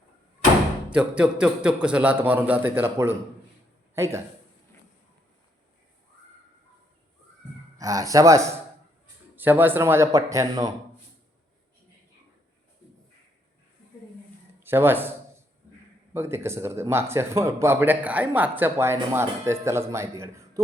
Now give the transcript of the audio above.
टक टक टक टक कसं लात मारून जाते त्याला पळून, आहे का? हा, शाबास शाबास रे माझ्या पठ्ठ्यांनो, शाबास. बघ ते कसं करते मागच्या बाबड्या, काय मागच्या पायाने मारतेस त्यालाच माहिती. तू.